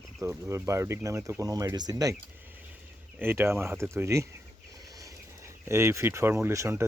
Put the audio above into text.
তো বায়োটিক নামে তো কোনো মেডিসিন নাই, এইটা আমার হাতে তৈরি। এই ফিড ফর্মুলেশনটা।